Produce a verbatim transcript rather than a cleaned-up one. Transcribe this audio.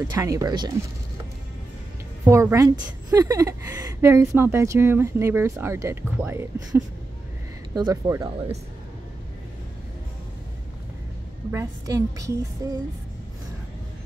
Tiny version. For rent. Very small bedroom. Neighbors are dead quiet. Those are four dollars. Rest in pieces.